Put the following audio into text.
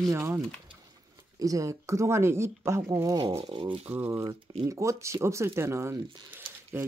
보면 이제 그동안에 잎하고 그 꽃이 없을 때는.